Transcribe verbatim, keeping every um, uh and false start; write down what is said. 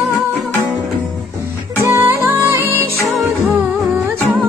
জানাই শুধু।